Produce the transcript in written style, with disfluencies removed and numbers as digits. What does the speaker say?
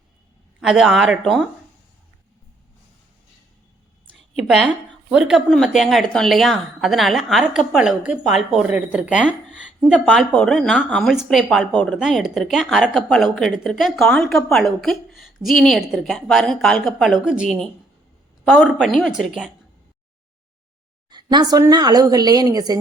அது ஆறட்டும். இப்போ ஒரு கப்பு நம்ம தேங்காய் எடுத்தோம் இல்லையா, அதனால் அரை கப் அளவுக்கு பால் பவுடர் எடுத்திருக்கேன். இந்த பால் பவுடர் நான் அமுல் ஸ்ப்ரே பால் பவுடர் தான் எடுத்திருக்கேன். அரை கப் அளவுக்கு எடுத்திருக்கேன். கால் கப் அளவுக்கு ஜீனி எடுத்திருக்கேன். பாருங்கள், கால் கப் அளவுக்கு ஜீனி பவுடர் பண்ணி வச்சுருக்கேன். நான் சொன்ன அளவுகள்லையே நீங்கள் செஞ்சு.